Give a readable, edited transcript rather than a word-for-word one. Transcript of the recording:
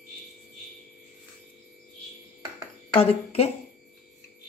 പതുക്കെ.